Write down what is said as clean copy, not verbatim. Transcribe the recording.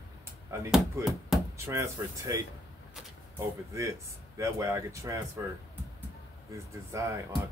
I need to put transfer tape over this. That way I can transfer this design.